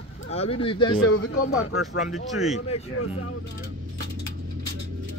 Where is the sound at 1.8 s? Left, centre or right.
Centre.